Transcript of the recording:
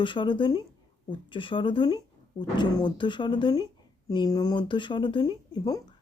স্বরধ্বনি, উচ্চ স্বরধ্বনি, উচ্চ মধ্য স্বরধ্বনি, নিম্ন মধ্য স্বরধ্বনি এবং